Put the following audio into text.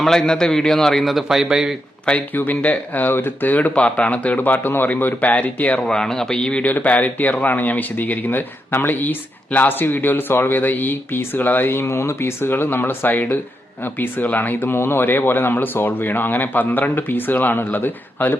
നമ്മളെ ഇന്നത്തെ വീഡിയോ എന്ന് പറയുന്നത് 5x5 ക്യൂബിന്റെ ഒരു തേർഡ് പാർട്ടാണ്. തേർഡ് പാർട്ട് എന്ന് പറയുമ്പോൾ ഒരു പാരിറ്റി എററാണ്. അപ്പോൾ ഈ വീഡിയോയിൽ പാരിറ്റി എററാണ് ഞാൻ വിശദീകരിക്കുന്നത്. നമ്മൾ ഈ ലാസ്റ്റ് വീഡിയോയിൽ സോൾവ് ചെയ്ത ഈ പീസുകൾ, അതായത് ഈ 3 പീസുകൾ നമ്മൾ സൈഡ് പീസുകളാണ്. ഇത് മൂന്നും ഒരേപോലെ നമ്മൾ സോൾവ് ചെയ്യണം. അങ്ങനെ 12 പീസുകളാണ് ഉള്ളത്. അതിൽ